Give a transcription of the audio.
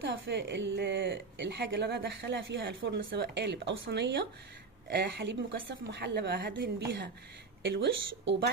في الحاجة اللي أنا هدخلها فيها الفرن سواء قالب أو صينية، حليب مكثف محلى بقى هدهن بيها الوش. وبعد.